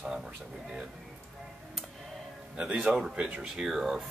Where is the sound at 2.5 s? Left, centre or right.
Centre.